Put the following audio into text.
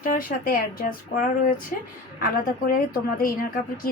সাথে অ্যাডজাস্ট করা রয়েছে। আলাদা করে তোমাদের ইনার কাপড় কি।